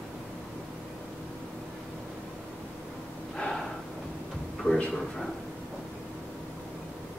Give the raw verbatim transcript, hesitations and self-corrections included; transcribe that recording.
Prayers for her family.